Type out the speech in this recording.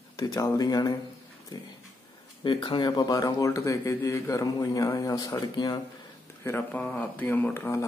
تے چلدیاں نیں۔ تے ویکھاں گے آپاں 12 وولٹ دے کے، جے گرم ہوئیاں جاں سڑ گئیاں تے فیر آپاں آپدیاں موٹراں۔